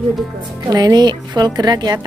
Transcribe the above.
Nah, ini full gerak ya.